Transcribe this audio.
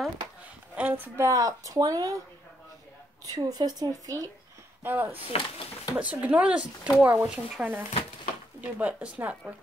And it's about 20 to 15 feet. And let's see. But so ignore this door, which I'm trying to do, but it's not working.